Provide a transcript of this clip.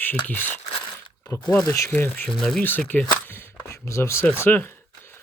Ще якісь прокладочки, в общем, навісики. В общем, за все це.